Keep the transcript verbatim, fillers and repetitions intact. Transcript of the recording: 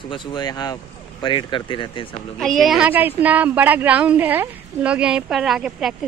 सुबह सुबह यहाँ परेड करते रहते हैं सब लोग। ये यहाँ का इतना बड़ा ग्राउंड है, लोग यहीं पर आके प्रैक्टिस।